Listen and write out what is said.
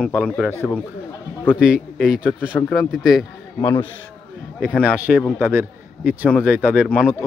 পালন করে আসছে এবং প্রতি এই চৈত্র সংক্রান্তিতে মানুষ এখানে আসে এবং তাদের ইচ্ছে অনুযায়ী তাদের মানত।